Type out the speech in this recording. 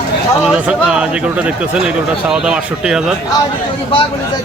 দর্শক, যে গরুটা দেখতেছেন এই গরুটার চাওয়া দাম 68,000।